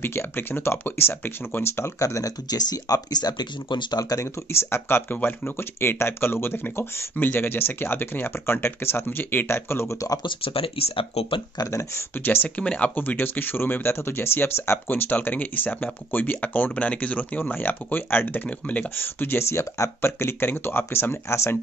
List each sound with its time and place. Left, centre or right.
0.0 s speech: left
2.0 s speech: left
4.5 s speech: left
11.5 s speech: left
12.2 s speech: left